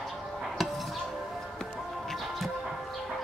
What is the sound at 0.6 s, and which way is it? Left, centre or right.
Music, centre.